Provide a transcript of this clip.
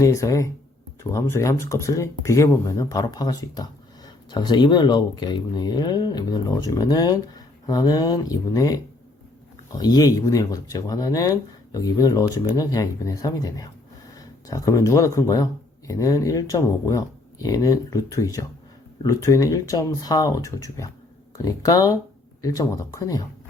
에서의 두 함수의 함수값을 비교해보면은 바로 파악할 수 있다. 자, 그래서 2분의 1 넣어볼게요. 2분의 1, 2분의 1 넣어주면은 하나는 2의 2분의 1 거듭제곱, 하나는 여기 2분의 1 넣어주면은 그냥 2분의 3이 되네요. 자, 그러면 누가 더 큰 거예요? 얘는 1.5고요. 얘는 루트 2죠. 루트 2는 1.45 주야. 그러니까 1.5 더 크네요.